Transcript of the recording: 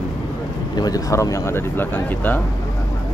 Ini Masjidil Haram yang ada di belakang kita.